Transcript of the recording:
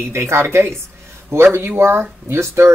They caught a case. Whoever you are, your story.